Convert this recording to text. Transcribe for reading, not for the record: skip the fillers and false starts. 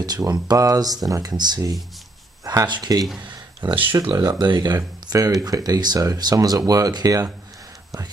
21 buzz, then I can see the hash key, and that should load up. There you go, very quickly. So someone's at work here. I